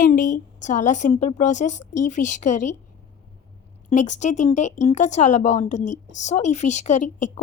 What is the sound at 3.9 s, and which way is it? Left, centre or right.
A woman's voice, left.